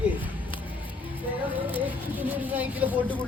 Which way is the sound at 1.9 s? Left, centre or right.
Centre.